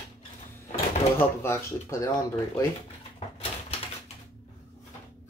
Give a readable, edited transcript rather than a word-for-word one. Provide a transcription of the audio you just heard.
It'll help if I actually put it on the right way.